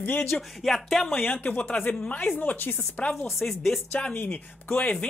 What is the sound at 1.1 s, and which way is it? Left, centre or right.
Speech, left.